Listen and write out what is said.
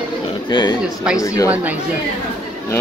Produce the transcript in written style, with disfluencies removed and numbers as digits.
Okay. The spicy one nicer.